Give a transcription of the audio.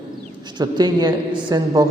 Що Ти є Син Бога.